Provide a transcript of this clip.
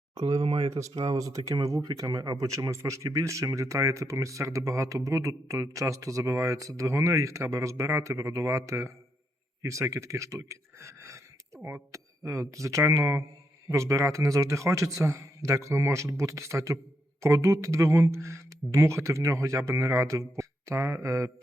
Коли ви маєте справу з такими вупіками або чимось трошки більшим, літаєте по місцях, де багато бруду, то часто забиваються двигуни, їх треба розбирати, продувати і всякі такі штуки. От, звичайно, розбирати не завжди хочеться, деколи може бути достатньо продути двигун, дмухати в нього я би не радив. Та,